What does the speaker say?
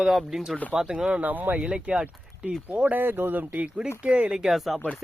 அப்படின்னு சொல்லிட்டு பார்த்தீங்கன்னா நம்ம இலக்கியா டீ போட, கௌதம் டீ குடிக்க, இலக்கியா சாப்பாடு.